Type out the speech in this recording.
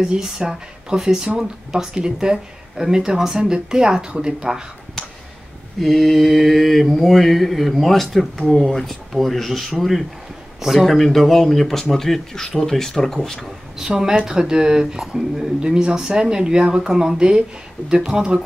Sa profession parce qu'il était metteur en scène de théâtre au départ. И мой мастер по режиссуре порекомендовал мне посмотреть что-то из Тарковского. Son maître de mise en scène lui a recommandé de prendre